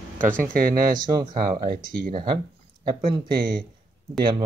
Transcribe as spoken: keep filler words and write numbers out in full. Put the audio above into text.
กับเช่นเคยนะช่วงข่าว ไอ ที นะครับ Apple Pay เตรียม